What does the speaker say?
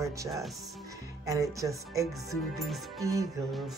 Gorgeous. And it just exudes these eagles.